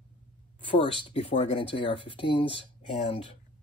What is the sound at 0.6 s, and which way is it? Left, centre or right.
Speech, centre.